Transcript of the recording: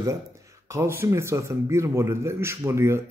Kalsiyum nitratın 1 molünde 3 molü.